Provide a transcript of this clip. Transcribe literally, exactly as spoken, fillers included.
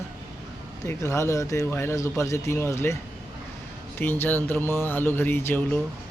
ते झालं, ते व्हायलाच दुपारचे तीन वाजले. तीनच्या नंतर मग आलो घरी, जेवलो.